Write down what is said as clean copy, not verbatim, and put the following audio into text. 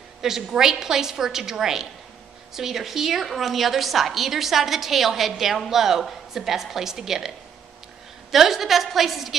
There's a great place for it to drain. So either here or on the other side, either side of the tailhead down low is the best place to give it. Those are the best places to give.